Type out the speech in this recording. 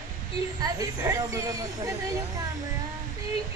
Happy birthday! Ganda yung camera. Thank